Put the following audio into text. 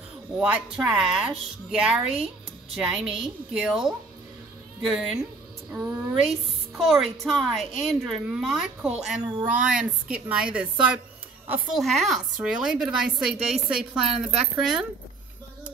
White Trash, Gary, Jamie, Gil, Goon, Reese, Corey, Ty, Andrew, Michael, and Ryan Skip Mathers. So a full house, really. A bit of AC/DC playing in the background.